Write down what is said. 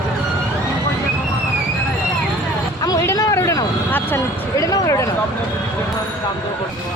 আম্মু, এটা নাও আর ওটা নাও। আচ্ছা, নিচ্ছি। এটা নাও আর ওটা নাও।